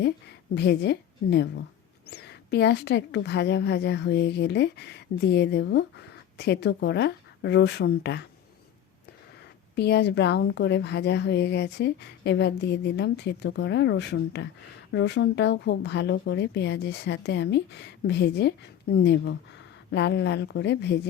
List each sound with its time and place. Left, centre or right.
0.5 s speech: left
9.7 s speech: left